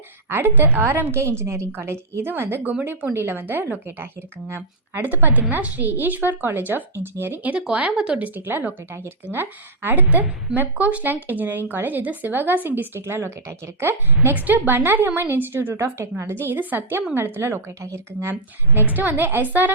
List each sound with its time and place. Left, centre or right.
0.3 s a woman's voice: right
5.0 s a woman's voice: right
7.5 s speech: centre
8.4 s a woman's voice: right
18.7 s a woman's voice: right